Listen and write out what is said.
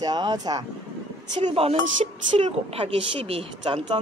자, 7번은 17 곱하기 12. 짠짠.